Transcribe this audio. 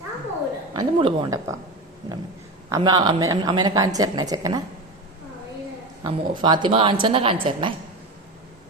എന്റെ മോള് പോകണ്ടപ്പാ. അമ്മേനെ കാണിച്ചു തരണേ ചെക്കനെ. അമ്മ ഫാത്തിമ കാണിച്ചെന്നാ കാണിച്ചു തരണേ.